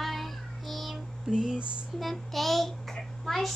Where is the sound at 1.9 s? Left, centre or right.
Centre.